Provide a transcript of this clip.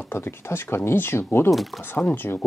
った時、確か25ドルか35